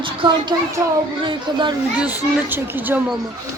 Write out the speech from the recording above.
Çıkarken ta buraya kadar videosunu da çekeceğim ama.